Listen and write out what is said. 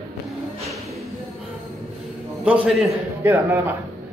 Dos series quedan nada más.